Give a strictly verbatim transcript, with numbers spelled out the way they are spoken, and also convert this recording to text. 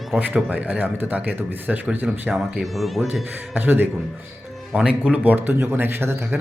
কষ্ট পাই, আরে আমি তো তাকে এত বিশ্বাস করেছিলাম, সে আমাকে এভাবে বলছে। আসলে দেখুন, অনেকগুলো বর্তন যখন একসাথে থাকে।